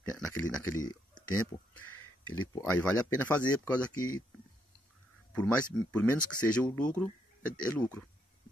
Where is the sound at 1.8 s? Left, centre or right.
Left.